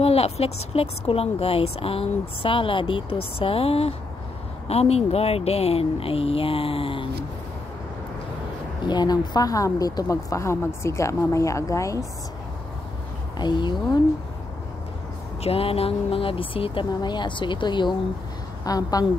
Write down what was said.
Wala, flex-flex ko lang guys ang sala dito sa aming garden. Ayan. Yan ang faham. Dito magfaham, magsiga mamaya guys. Ayun. Diyan ang mga bisita mamaya. So ito yung pang